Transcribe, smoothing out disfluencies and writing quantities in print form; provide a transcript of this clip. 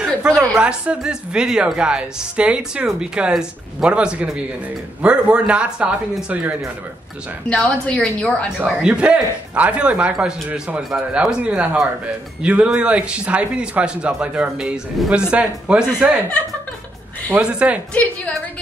For the rest of this video, guys, stay tuned because one of us is going to be getting naked. We're not stopping until you're in your underwear. Just saying. No, until you're in your underwear. So, you pick. I feel like my questions are so much better. That wasn't even that hard, babe. You literally, like, she's hyping these questions up like they're amazing. What does it say? What does it say? What does it say? Did you ever get